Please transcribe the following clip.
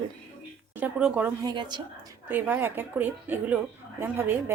এটা পুরো গরম হয়ে গেছে। তো এবার এক এক করে এগুলো এরমভাবে।